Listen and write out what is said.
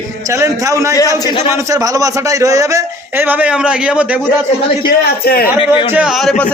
Challenge থাও নাই থাও, কিন্তু মানুষের ভালোবাসাটাই রয়ে যাবে। এইভাবেই আমরা এগিয়ে যাবো। দেবুদা কে আছে? আরো রয়েছে, আর এপাশে।